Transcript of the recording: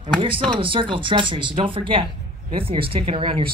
And we're still in the circle of treachery, so don't forget, Vithnir's kicking around here